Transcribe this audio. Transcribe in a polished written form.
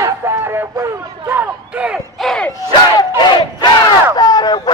Said if we don't get it, shut it down.